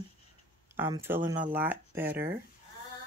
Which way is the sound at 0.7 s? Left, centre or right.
Centre.